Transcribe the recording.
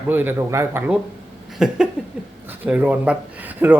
เลยแล้วเราได้ควันรุด เลยรอนบัด